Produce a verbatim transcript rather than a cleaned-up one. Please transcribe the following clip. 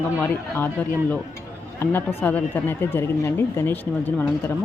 వారి ఆధ్వర్యంలో అన్నప్రసాద వితరణ అయితే జరిగిందండి గణేష్ నిమజ్జనం అనంతరము.